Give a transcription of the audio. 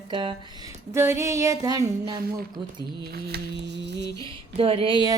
ದೊರೆಯದಣ್ಣ ಮುಕುತಿ ದೊರೆಯ.